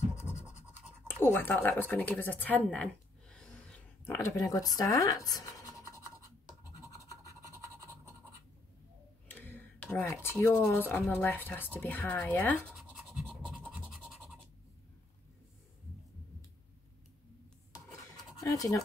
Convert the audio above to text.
Oh, I thought that was going to give us a 10 then. That would have been a good start. Right, yours on the left has to be higher. Adding up.